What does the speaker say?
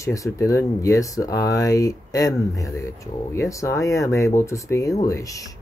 했을 때는 yes, I am 해야 되겠죠. Yes, I am able to speak English.